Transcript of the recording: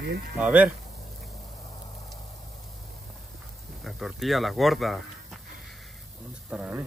A ver. La tortilla, la gorda. ¿Dónde estarán?